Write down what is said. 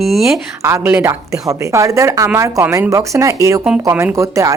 নিয়ে আগলে রাখতে হবে। ফার্দার আমার কমেন্ট বক্সে না এরকম কমেন্ট করতে।